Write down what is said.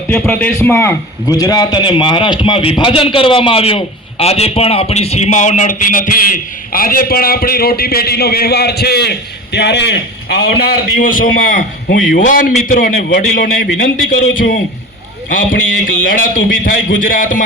મધ્યપ્રદેશમાં, ગુજરાત અને મહારાષ્ટ્રમાં વિભાજન કરવામાં આવ્યું. આજે પણ આપણી સીમાઓ નડતી નથી, આજે પણ આપણી રોટી બેટીનો વ્યવહાર છે. ત્યારે આવનાર દિવસોમાં હું યુવાન મિત્રો અને વડીલોને વિનંતી કરું છું, આપણી એક લડત ઊભી થાય ગુજરાતમાં.